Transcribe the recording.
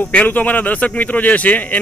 પેલું તો અમારા દર્શક મિત્રો જે છે.